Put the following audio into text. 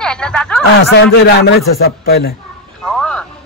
सन्चै राम्रै छ सबैलाई। हो।